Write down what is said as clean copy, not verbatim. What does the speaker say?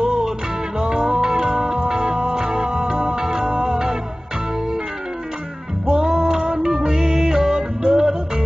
Too long. One way or another.